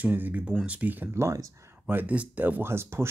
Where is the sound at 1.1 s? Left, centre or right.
Right.